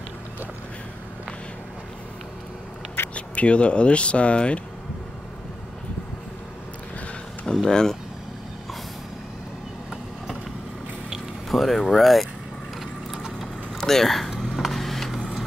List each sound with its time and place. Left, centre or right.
3.2 s speech: left
7.6 s speech: centre
11.4 s speech: centre
13.4 s vehicle: centre
14.5 s a sound: centre
15.1 s vehicle: centre